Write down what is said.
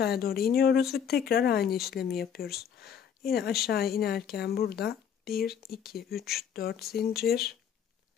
Aşağıya doğru iniyoruz ve tekrar aynı işlemi yapıyoruz. Yine aşağıya inerken burada 1, 2, 3, 4 zincir.